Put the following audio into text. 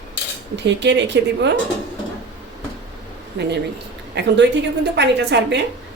ঢেকে রেখে দিব। মানে আমি এখন দই থেকে কিন্তু পানিটা ছাড়বে।